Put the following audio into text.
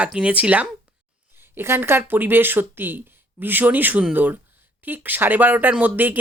কিনেছিলাম। এখানকার পরিবেশ সত্যি ভীষণই সুন্দর। ঠিক 12:30টার মধ্যেই।